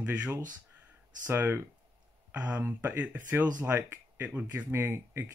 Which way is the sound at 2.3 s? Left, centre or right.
Right.